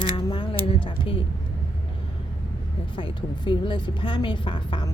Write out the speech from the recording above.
งามมากเลยนะจ๊ะพี่ ใส่ถุงฟิล์มเลย15 เมษา